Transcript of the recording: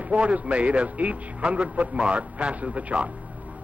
Report is made as each 100-foot mark passes the chart.